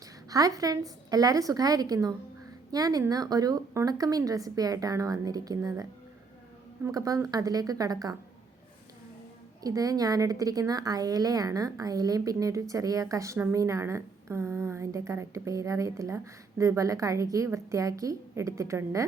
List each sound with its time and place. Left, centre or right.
0.3 s a woman's voice: centre
9.6 s a woman's voice: centre